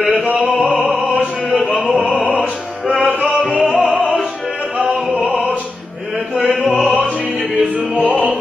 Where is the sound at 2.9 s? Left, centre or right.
Right.